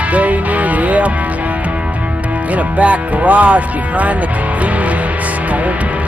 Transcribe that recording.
Bay near the airport, in a back garage behind the convenience store.